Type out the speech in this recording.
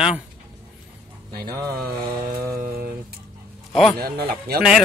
Không? Này nó Ủa? Nó lọc nhớt. Này.